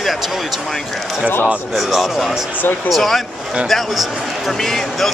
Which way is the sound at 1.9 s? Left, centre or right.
Centre.